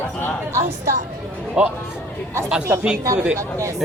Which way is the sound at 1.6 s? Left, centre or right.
Centre.